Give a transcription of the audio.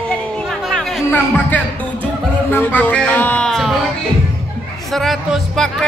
6 paket, 76 paket. Siapa lagi? 100 paket.